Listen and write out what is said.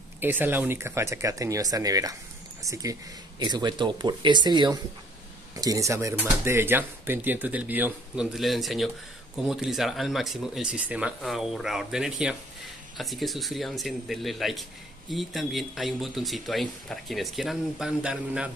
Esa es la única falla que ha tenido esta nevera. Así que eso fue todo por este video. Quieren saber más de ella, pendientes del video donde les enseño cómo utilizar al máximo el sistema ahorrador de energía. Así que suscríbanse, denle like y también hay un botoncito ahí para quienes quieran mandarme una